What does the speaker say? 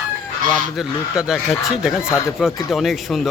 এবং আপনাদের লুকটা দেখাচ্ছি। দেখেন ছাদের প্রকৃতি অনেক সুন্দর।